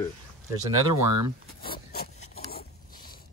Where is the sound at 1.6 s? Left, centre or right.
Left.